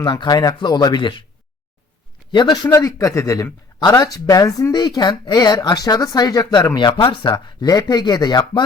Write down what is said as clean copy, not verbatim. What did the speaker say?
Kaynaklı olabilir. Ya da şuna dikkat edelim. Araç benzindeyken eğer aşağıda sayacaklarımı yaparsa LPG'de yapmaz.